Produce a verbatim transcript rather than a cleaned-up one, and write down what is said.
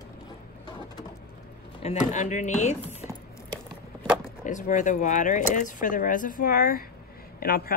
And then underneath is where the water is for the reservoir. And I'll probably